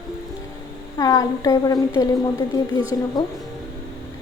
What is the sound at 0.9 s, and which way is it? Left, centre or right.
A woman's voice, centre.